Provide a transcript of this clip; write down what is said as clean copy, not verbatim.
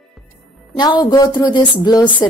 Now go through this glossary.